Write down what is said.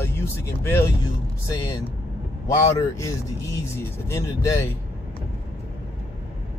Usyk and Bellew saying Wilder is the easiest. At the end of the day,